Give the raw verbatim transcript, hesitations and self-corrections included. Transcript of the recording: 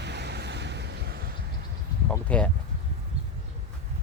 ของแท้